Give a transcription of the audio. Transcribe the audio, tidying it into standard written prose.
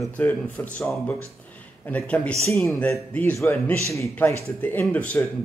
The third and fifth Psalm books. And it can be seen that these were initially placed at the end of certain